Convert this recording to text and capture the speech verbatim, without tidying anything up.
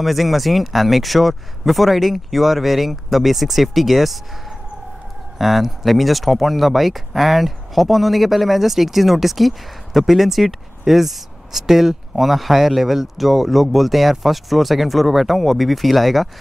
Amazing machine, and make sure before riding you are wearing the basic safety gears. And let me just hop on the bike, and hop on होने के पहले मैं just एक चीज़ notice की, the pillion seat is still on a higher level. जो लोग बोलते हैं यार first floor second floor पे बैठा हूँ, वो अभी भी फील आएगा।